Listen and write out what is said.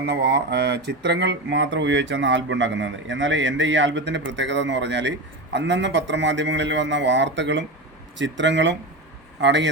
ചിത്രങ്ങൾ മാത്രം ഉപയോഗിച്ചാണ് ആൽബം ഉണ്ടാക്കുന്നത്. എന്നാൽ എന്റെ ഈ ആൽബത്തിന്റെ പ്രത്യേകത എന്ന് പറഞ്ഞാൽ അന്നന്ന് പത്രമാധ്യമങ്ങളിൽ വന്ന വാർത്തകളും ചിത്രങ്ങളും അടങ്ങിയ.